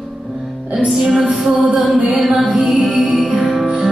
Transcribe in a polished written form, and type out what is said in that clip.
Même s'il me faut donner ma vie.